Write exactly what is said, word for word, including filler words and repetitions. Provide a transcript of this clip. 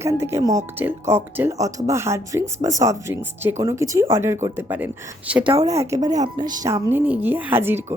এখান থেকে mocktail, cocktail অথবা হার্ড ড্রিঙ্কস বা সফট ড্রিঙ্কস যে কোনো কিছুই অর্ডার করতে পারেন, সেটা ওরা একেবারে আপনার সামনে নিয়ে গিয়ে হাজির করবে।